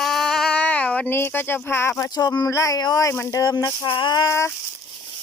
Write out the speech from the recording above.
วันนี้ก็จะพามาชมไร่อ้อยเหมือนเดิมนะคะ